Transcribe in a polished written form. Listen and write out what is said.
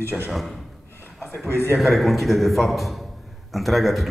Zice așa. Asta e poezia care conchide, de fapt, întreaga trilogie.